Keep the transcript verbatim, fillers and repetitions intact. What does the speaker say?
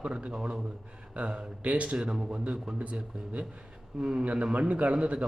சாப்பிட்றதுக்கு அவ்வளோ ஒரு டேஸ்ட்டு நமக்கு வந்து கொண்டு சேர்க்கும் இது. அந்த மண் கலந்ததுக்கு.